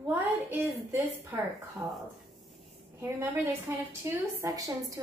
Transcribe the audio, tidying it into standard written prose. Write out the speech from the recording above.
What is this part called? Okay, remember there's kind of two sections to